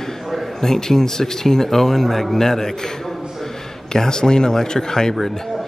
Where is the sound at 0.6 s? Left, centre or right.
Centre.